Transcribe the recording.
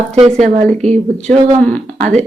చేసే వాళ్ళకి ఉద్యోగం అదే.